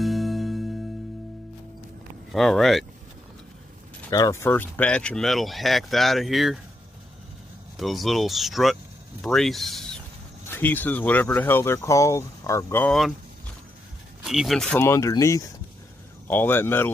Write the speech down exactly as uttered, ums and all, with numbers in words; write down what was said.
All right, got our first batch of metal hacked out of here. Those little strut brace pieces, whatever the hell they're called, are gone. Even from underneath, all that metal.